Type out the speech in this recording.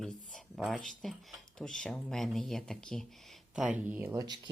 Дивіться, бачите, тут ще у мене є такі тарілочки.